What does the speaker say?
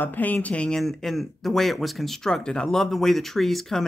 painting and the way it was constructed. I love the way the trees come.